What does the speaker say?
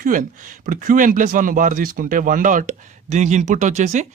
QN. ఇప్పుడు QN plus 1 bar తీసుకుంటే 1 dot దీనికి ఇన్పుట్ వచ్చేసి.